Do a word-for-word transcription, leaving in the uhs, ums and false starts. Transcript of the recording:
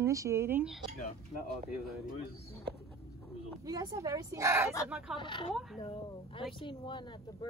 Initiating. No, not all. Okay, You guys have ever seen a wisent macaw before? No. I've seen one at the bird.